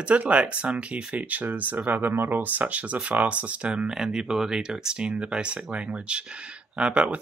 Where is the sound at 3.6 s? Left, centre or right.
Centre.